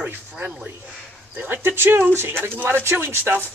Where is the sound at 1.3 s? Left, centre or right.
Right.